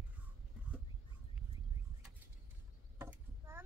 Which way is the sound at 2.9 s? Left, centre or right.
Centre.